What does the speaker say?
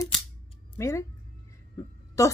Miren.